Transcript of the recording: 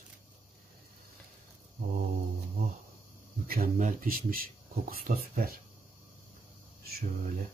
Oo, mükemmel pişmiş. Kokusu da süper. Şöyle.